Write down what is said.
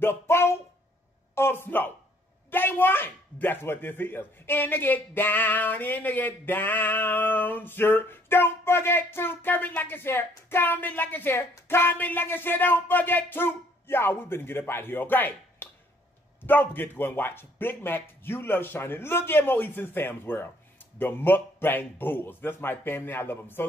The 4 of snow. Day one. That's what this is. In the get down, in the get down shirt. Don't forget to comment, like and share. Comment, like and share. Comment, like and share. Don't forget to. Y'all, we've been get up out of here, okay? Don't forget to go and watch Big Mac, You Love Shining. Look at Mo Eats in Sam's World. The Mukbang Bulls. That's my family. I love them so.